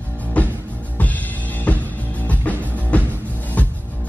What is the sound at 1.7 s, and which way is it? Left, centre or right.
Music, centre.